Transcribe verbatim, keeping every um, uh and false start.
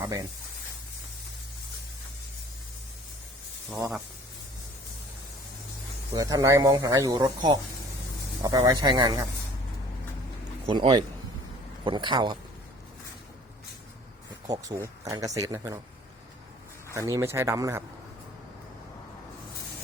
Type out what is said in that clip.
แบน ล้อครับ เผื่อท่านใดมองหาอยู่รถคอก เอาไปไว้ใช้งานครับ ขนอ้อย ขนข้าวครับ รถคอกสูงการเกษตรนะพี่น้อง อันนี้ไม่ใช่ดำนะครับ